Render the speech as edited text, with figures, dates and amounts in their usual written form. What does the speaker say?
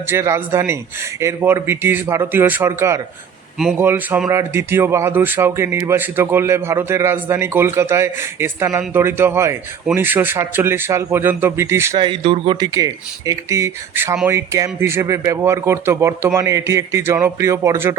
রাজ্যের রাজধানী। এরপর ব্রিটিশ ভারতীয় সরকার মুঘল সম্রাট দ্বিতীয় বাহাদুর শাহকে নির্বাসিত করলে ভারতের রাজধানী কলকাতায় স্থানান্তরিত হয়। 1947 সাল পর্যন্ত ব্রিটিশরা এই দুর্গটিকে একটি সাময়িক ক্যাম্প হিসেবে ব্যবহার করত। বর্তমানে এটি একটি জনপ্রিয় পর্যটন।